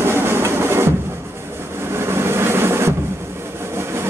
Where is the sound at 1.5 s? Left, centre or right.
Right.